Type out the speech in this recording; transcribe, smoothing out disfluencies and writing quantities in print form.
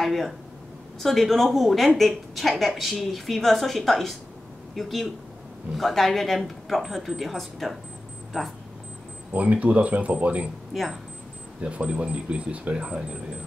Diarrhea. So they don't know who. Then they check that she fever, so she thought it's Yuki got diarrhea, then brought her to the hospital. Plus. Oh, you mean two dogs went for boarding? Yeah. Yeah, 41 degrees is very high area.